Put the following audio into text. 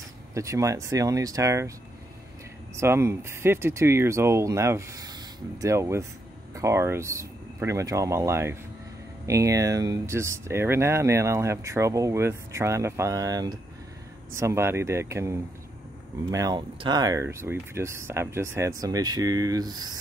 That you might see on these tires. So I'm 52 years old and I've dealt with cars pretty much all my life. And just every now and then I'll have trouble with trying to find somebody that can mount tires. I've just had some issues.